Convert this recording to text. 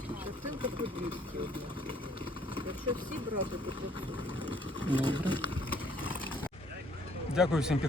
Шерстинка по 200 одна. Якщо всі брати, то 500. Добре. Дякую всім.